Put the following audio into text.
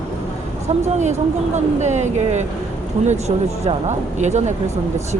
삼성이 성균관대에게 돈을 지원해주지 않아? 예전에 그랬었는데 지금.